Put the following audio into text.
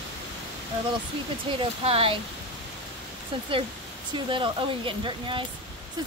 Or a little sweet potato pie. Since they're too little. Oh, are you getting dirt in your eyes? Since